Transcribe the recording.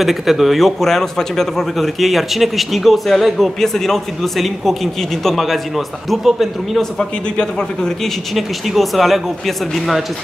De câte doi. Eu cu Ryan o să facem piatră, foarfecă, hârtie, iar cine câștigă o să-i aleagă o piesă din outfit lui Selim cu ochii închiși din tot magazinul ăsta. După, pentru mine o să fac ei doi piatră, foarfecă, hârtie și cine câștigă o să aleagă o piesă din acest